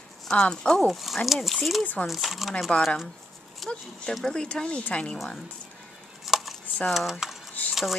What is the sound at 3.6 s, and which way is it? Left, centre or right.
Speech, centre.